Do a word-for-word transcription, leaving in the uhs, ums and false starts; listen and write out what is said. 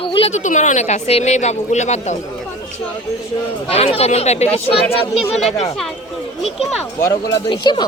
বাবুগুলো তো তোমার অনেক আছে, মেয়ে বাবুগুলো বাদ দাও, আনকমন টাইপের কিছু। নিব নাকি shirt? Mickey mouse. বড়গুলা দুইশো।